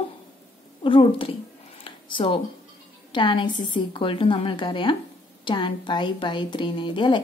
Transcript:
Root 3. So tan x is equal to നമ്മൾക്കറിയാം tan pi by 3 എന്ന് എഴുതി അല്ലേ?